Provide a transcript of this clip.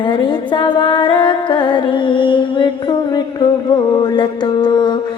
पंढरीचा वार करी विठू विठू बोलतो.